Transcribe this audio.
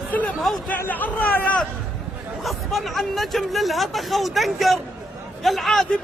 سلمها وتعلى على الرايات، وغصبا عن نجم للهطخه ودنقر يا العادي.